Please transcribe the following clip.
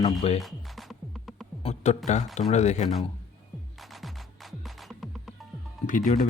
উত্তরটা তোমরা দেখে নাও। ভিডিওটা।